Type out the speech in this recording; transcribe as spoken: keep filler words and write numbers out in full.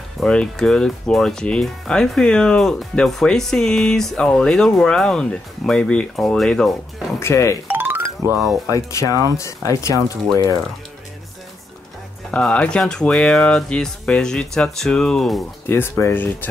Very good quality. I feel the face is a little round, maybe a little. Okay. Wow, I can't, I can't wear. Uh, I can't wear this Vegeta too. This Vegeta.